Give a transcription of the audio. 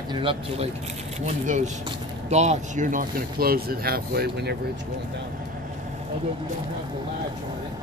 It up to like one of those docks, you're not going to close it halfway whenever it's going down. Although we don't have the latch on it.